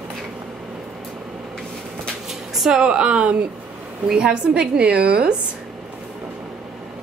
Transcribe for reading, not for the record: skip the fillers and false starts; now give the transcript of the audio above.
So, we have some big news.